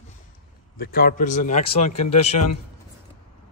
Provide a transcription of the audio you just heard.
The carpet is in excellent condition.